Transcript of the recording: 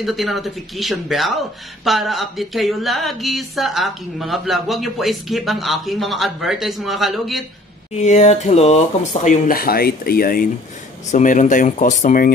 Pindutin ang notification bell para update kayo lagi sa aking mga vlog. Huwag niyo po skip ang aking mga advertise, mga kalugit. Hello, kamusta kayong lahat? Ayan. So, meron tayong customer.